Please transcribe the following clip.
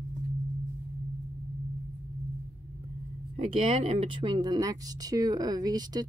Again, in between the next two of V-stitches.